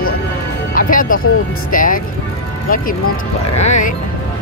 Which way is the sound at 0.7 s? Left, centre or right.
Left.